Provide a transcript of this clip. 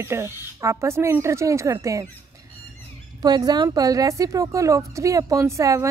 आपस में इंटरचेंज करते हैं। For example, reciprocal of 3/7।